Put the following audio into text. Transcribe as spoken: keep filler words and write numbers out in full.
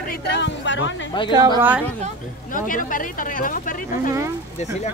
Y tres son varones. Cabal. No quiero perrito, regalamos perritos. Uh-huh.